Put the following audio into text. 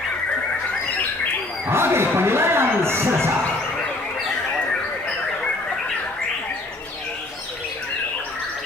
Oke, penilaian selesai.